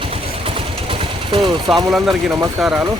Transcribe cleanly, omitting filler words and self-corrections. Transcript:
So స్వాములందరికీ నమస్కారాలు.